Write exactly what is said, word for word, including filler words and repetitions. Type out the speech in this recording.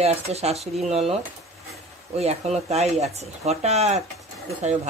আসছে শাশুড়ি ননদ, ওই এখনও তাই আছে। হঠাৎ কোথায়।